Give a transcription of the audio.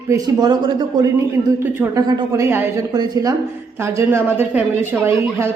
বেশি বড় করে তো করিনি, কিন্তু একটু ছোটোখাটো করেই আয়োজন করেছিলাম। তার জন্য আমাদের ফ্যামিলির সবাই হেল্প।